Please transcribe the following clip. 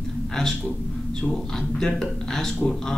Hash code. So at that hash code.